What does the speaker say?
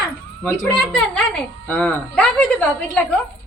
మంచిగా. ఇప్పుడే వస్తుందానే? ఆ. దా పెద్ద బాబు ఇట్లకు.